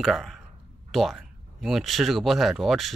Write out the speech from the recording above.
杆短，因为吃这个菠菜主要吃。